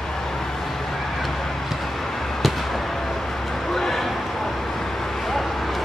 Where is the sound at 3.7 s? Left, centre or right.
Centre.